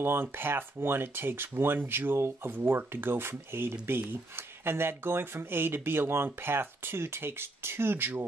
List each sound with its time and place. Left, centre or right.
0.0 s speech: right